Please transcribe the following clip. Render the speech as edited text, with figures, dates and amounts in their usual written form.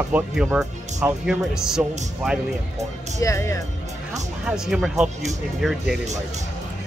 About humor, how humor is so vitally important. Yeah. How has humor helped you in your daily life?